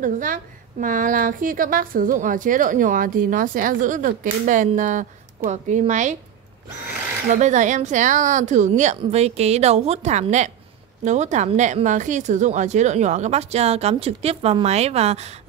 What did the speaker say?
Được rác, mà là khi các bác sử dụng ở chế độ nhỏ thì nó sẽ giữ được cái bền của cái máy. Và bây giờ em sẽ thử nghiệm với cái đầu hút thảm nệm. Đầu hút thảm nệm mà khi sử dụng ở chế độ nhỏ, các bác cắm trực tiếp vào máy và.